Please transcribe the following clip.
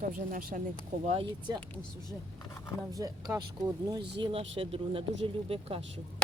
Вже наша не ховається. Ось уже вона вже кашку одну з'їла, ще другу. Вона дуже любить кашу.